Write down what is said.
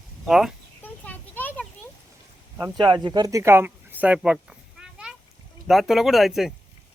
हा, आमच्या आजी करते काम, स्वयंपाक. दातूला कुठं जायचंय?